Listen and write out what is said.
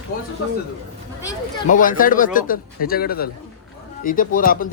मग one side बसते तर ह्याच्याकडे चला. इथे पोर आपण.